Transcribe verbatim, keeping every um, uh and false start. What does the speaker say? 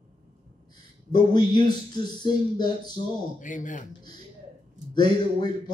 But we used to sing that song. Amen. They that wait upon